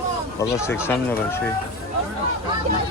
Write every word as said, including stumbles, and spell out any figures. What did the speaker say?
Valla seksen lira şey.